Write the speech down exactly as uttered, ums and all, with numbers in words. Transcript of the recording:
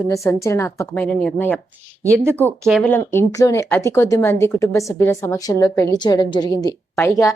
సంచలనాత్మకమైన నిర్ణయం. ఎందుకు కేవలం ఇంట్లోనే అతి కొద్ది మంది కుటుంబ సభ్యుల సమక్షంలో పెళ్లి చేయడం జరిగింది? పైగా.